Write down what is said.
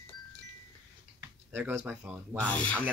There goes my phone. Wow, I'm gonna.